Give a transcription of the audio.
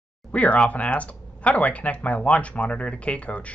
We are often asked, how do I connect my launch monitor to KCoach?